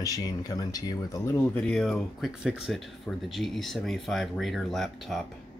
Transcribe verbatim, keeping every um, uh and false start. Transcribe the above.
Machine coming to you with a little video quick fix it for the G E seventy-five Raider laptop.